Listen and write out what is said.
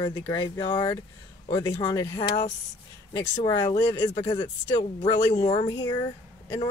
The graveyard or the haunted house next to where I live is because it's still really warm here in North.